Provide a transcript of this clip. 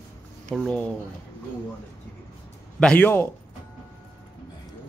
الله. بهيو.